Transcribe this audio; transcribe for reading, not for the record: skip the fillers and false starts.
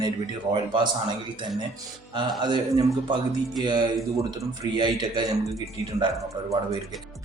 പറ്റി. Royal pass ആണെങ്കിൽ തന്നെ അത് നമുക്ക് പകുതി ഇത് കൊടുത്തിട്ടും ഫ്രീ ആയിട്ടൊക്കെ നമുക്ക് കിട്ടിയിട്ടുണ്ടായിരുന്നു കേട്ടോ ഒരുപാട് പേർക്ക്.